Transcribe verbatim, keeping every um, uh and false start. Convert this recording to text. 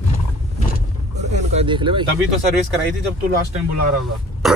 इनका देख ले भाई। तभी तो सर्विस कराई थी जब तू लास्ट टाइम बुला रहा था।